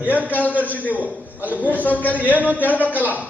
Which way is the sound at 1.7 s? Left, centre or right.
Left.